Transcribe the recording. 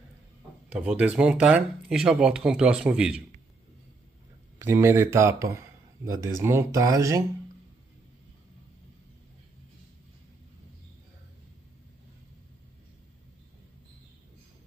Então vou desmontar e já volto com o próximo vídeo. Primeira etapa da desmontagem.